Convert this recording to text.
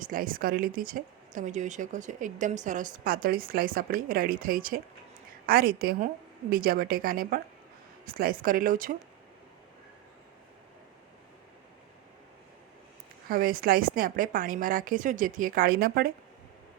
Slice કરી લીધી છે. તમે જોઈ શકો છો, એકદમ સરસ પાતળી સ્લાઇસ આપણી રેડી થઈ છે. આ રીતે હું બીજા બટેકાને પણ સ્લાઇસ કરી લઉં છું. હવે સ્લાઇસને આપણે પાણીમાં રાખીશું, જેથી એ કાળી ન પડે.